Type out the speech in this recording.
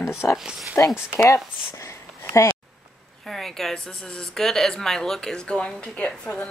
Sucks. Thanks, cats. Thanks. Alright guys, this is as good as my look is going to get for the